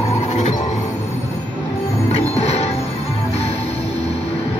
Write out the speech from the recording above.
(no speech)